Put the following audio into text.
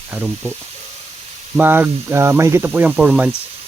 Aron po. Mahigit na po yung 4 months.